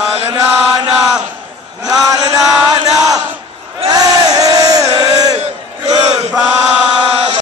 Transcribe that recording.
Na na na na na na na. Hey, hey, goodbye.